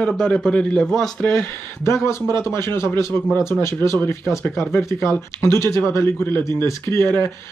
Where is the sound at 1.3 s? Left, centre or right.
Left.